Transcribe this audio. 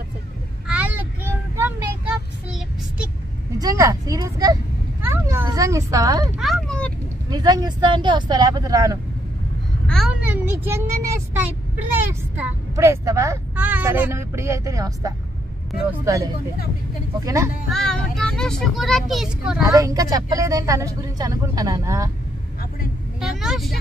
I'll give the makeup lipstick. నిజంగా serious గా? అవును. నిజంగా ఇస్తావా? అవును. నిజంగా ఇస్తా అంటే వస్తా, లేకపోతే రాను. అవును, నిజంగానే ఇస్తా, ఇప్పుడే ఇస్తా. ఇప్పుడే ఇస్తావా? సరే, నువ్వు ఇప్పుడు అయితే నేను వస్తా. వస్తాలే అయితే, ఓకేనా? తనుష్ కూడా తీసుకోరా. అదే ఇంకా చెప్పలేదేంటి తనుష్ గురించి అనుకుంటున్నానా? తనుష్.